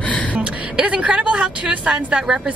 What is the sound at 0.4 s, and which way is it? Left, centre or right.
A woman's voice, right.